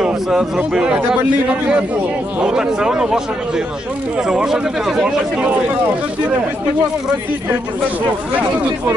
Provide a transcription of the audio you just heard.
Все зробив. Это больные люди на голову. Ну так це воно ваша людина. Це ваша людина, з вашої сторони. Подождите, вы с него спросите, а не со всех.